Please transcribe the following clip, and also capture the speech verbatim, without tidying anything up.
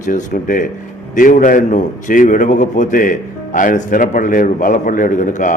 చేసుకుంటే, దేవుడు ఆయన్ను చేయి విడవకపోతే ఆయన స్థిరపడలేడు, బలపడలేడు. కనుక.